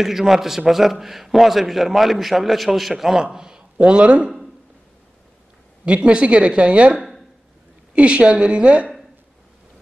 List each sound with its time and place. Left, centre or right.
0.0 s a man's voice: centre
5.9 s a woman's voice: right
7.0 s a sound: centre
7.9 s a woman's voice: right